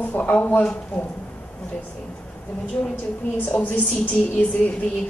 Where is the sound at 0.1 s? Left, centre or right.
Left.